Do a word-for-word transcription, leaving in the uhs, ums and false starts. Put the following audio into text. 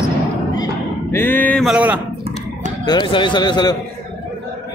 Eh, mala bola. Salió, salió, salió, salió.